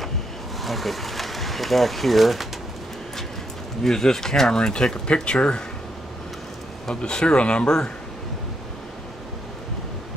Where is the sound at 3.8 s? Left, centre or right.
Centre.